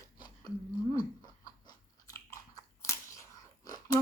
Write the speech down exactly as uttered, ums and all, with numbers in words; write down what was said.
อืม